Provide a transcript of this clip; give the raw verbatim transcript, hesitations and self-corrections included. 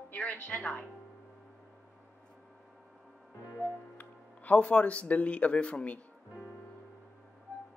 You're in Chennai. How far is Delhi away from me?